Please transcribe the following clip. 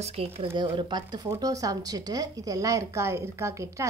கேட்குறது, ஒரு 10 ஃபோட்டோஸ் அனுப்பிச்சிட்டு இதெல்லாம் இருக்கா இருக்கா கேட்டுட்டு.